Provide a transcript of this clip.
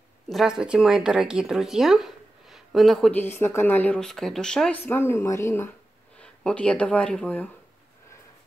Здравствуйте, мои дорогие друзья! Вы находитесь на канале «Русская душа», и с вами Марина. Вот я довариваю.